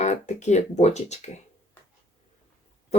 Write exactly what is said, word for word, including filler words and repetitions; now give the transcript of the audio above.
Такі як бочечки.